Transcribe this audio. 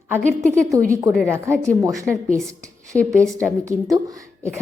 আগের থেকে তৈরি করে রাখা যে মশলার পেস্ট, সেই পেস্ট আমি কিন্তু এখানে।